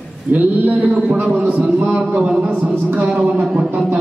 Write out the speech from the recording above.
ಎಲ್ಲರಿಗೂ ಕೂಡ ಒಂದು ಸನ್ಮಾರ್ಗವನ್ನು, ಸಂಸ್ಕಾರವನ್ನು ಕೊಟ್ಟಂತ.